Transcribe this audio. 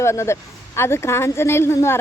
വന്നത്. അത് കാഞ്ചനയിൽ നിന്നും.